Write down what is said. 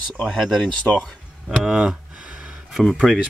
I had that in stock from a previous